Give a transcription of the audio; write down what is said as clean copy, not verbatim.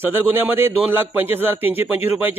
सदर गुन्ह्यामध्ये 2,25,325 रुपयाचे.